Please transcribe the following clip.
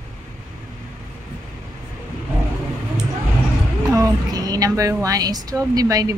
Okay, number 1 is 12 divided